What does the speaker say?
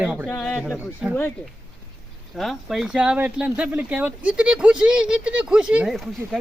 પૈસા આયા એટલે ખુશી હોય કે? હા, પૈસા આવે એટલે એમ થાય પેલી કહેવત, ઇતની ખુશી, ઇતની ખુશી. નહીં ખુશી.